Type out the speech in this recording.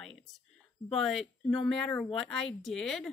But no matter what I did,